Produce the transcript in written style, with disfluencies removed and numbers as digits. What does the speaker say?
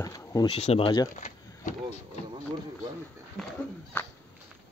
Onun şişine bakacak. Oldu. O zaman görüşürüz var mı işte?